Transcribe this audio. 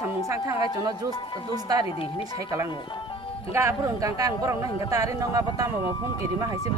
Samung sang thangai chono dus ta ridi hinui sai kalango. Hingka aphuru hingka ang borokno hingka ta ari nong abo tamo humki rima hai se.